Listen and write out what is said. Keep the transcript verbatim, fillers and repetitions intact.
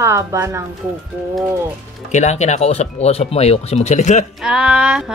Haba ng kuko. Kailangan kinakausap-usap mo, ayoko kasi magsalita. Ah.